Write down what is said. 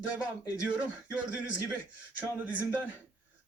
Devam ediyorum. Gördüğünüz gibi şu anda dizimden.